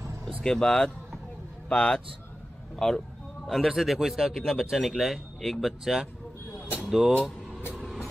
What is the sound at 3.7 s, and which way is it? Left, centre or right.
Speech, centre.